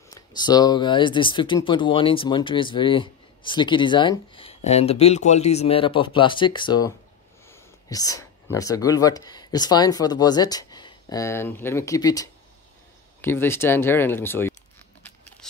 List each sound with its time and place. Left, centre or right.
0.1 s speech: centre